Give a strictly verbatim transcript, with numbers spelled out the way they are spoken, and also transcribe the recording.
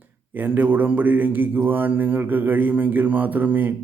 എന്റെ ഉടമ്പടി ലംഘിക്കുവാൻ നിങ്ങൾക്ക് കഴിയുമെങ്കിൽ മാത്രമേ.